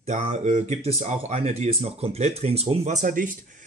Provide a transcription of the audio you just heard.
Da gibt es auch eine, die ist noch komplett ringsrum wasserdicht.